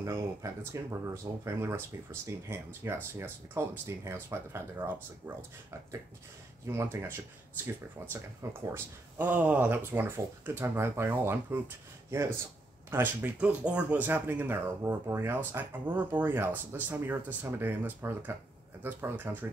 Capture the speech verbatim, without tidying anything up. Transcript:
No, patented skinner burger is old family recipe for steamed hams. Yes, yes, we call them steamed hams, despite the fact they are obviously grilled. Uh, you know, one thing I should... Excuse me for one second. Of course. Oh, that was wonderful. Good time by, by all. I'm pooped. Yes. I should be... Good Lord, what is happening in there? Aurora Borealis? I, Aurora Borealis. At this time of year, at this time of day, in this part of the, at this part of the country,